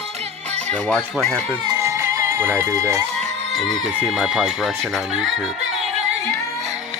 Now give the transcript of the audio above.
Then watch what happens when I do this, and you can see my progression on YouTube.